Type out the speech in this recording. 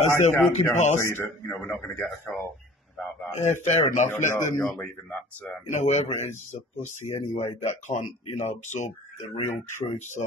As they're walking past. That, you know, we're not going to get a call about that. Yeah, fair enough. Let them. You're leaving that. You know, whoever it is is a pussy anyway that can't, you know, absorb the real truth. So.